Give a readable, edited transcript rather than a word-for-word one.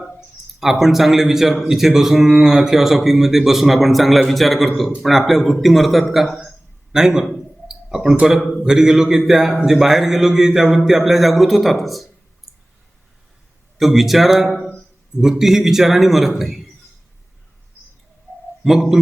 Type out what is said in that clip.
आपण चांगले विचार इथे बसून, थिओसॉफीमध्ये बसून आपण चांगला विचार करतो, पण आपल्या वृत्ती मरतात का? नाही मरत. आपण परत घरी गेलो की त्या, म्हणजे बाहेर गेलो की त्या वृत्ती आपल्या जागृत होतातच. तर वृत्ती ही विचाराने मरत नाही. मग.